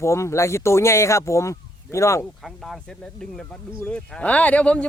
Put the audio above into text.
ผมและที่ตัวใหญ่ครับผม พี่น้อง ดูขังดางเสร็จแล้วดึงเลยมาดูเลยถ่าย เดี๋ยวผมจะ